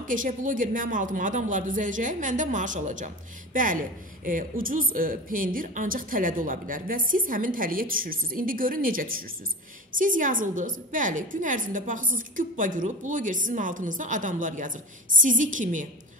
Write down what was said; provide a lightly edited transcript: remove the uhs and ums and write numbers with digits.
Qəşəng bloger mənim altıma adamlar düzələcək, mən də maaş alacağam. Bəli, ucuz pendir ancaq tələdə ola bilər və siz həmin tələyə düşürsünüz. İndi görün necə düşürsünüz. Siz yazıldınız, bəli, gün ərzində baxırsınız ki, küpba qrup, bloger sizin altınızda adamlar yazır. Sizi kimi.